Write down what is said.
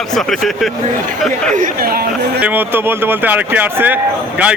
Sorry, এই মুহূর্তে বলতে বলতে আরেকটি আসছে গাই।